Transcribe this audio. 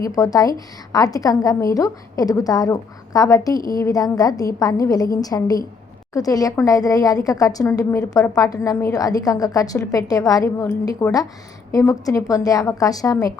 తొలగిపోతాయి. ఆర్థికంగా మీరు ఎదుగుతారు. కాబట్టి ఈ విధంగా దీపాన్ని వెలిగించండి. మీకు తెలియకుండా ఎదురయ్యే అధిక ఖర్చు నుండి మీరు పొరపాటున మీరు అధికంగా ఖర్చులు పెట్టే వారి నుండి కూడా విముక్తిని పొందే అవకాశం ఎక్కువ.